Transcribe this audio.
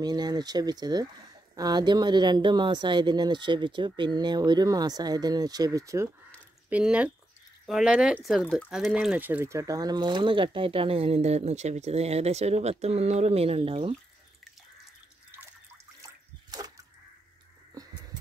മീനെ നിക്ഷേപിച്ചത്. ആദ്യം ഒരു 2 മാസമായതിനെ നിക്ഷേപിച്ചു, പിന്നെ 1 മാസമായതിനെ നിക്ഷേപിച്ചു, പിന്നെ വളരെ ചെറുത് അതിനെ നിക്ഷേപിച്ചു കേട്ടോ. അങ്ങനെ 3 ഘട്ടമായിട്ടാണ് ഞാനിത് നിക്ഷേപിച്ചത്. ഏകദേശം ഒരു 100-300 മീനുണ്ടാകും.